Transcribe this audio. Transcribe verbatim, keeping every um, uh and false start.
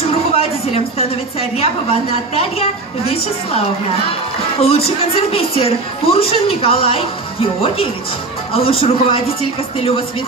Руководителем становится Рябова Наталья Вячеславовна. Лучший концертмейстер Куршин Николай Георгиевич. Лучший руководитель Костылева Светлана.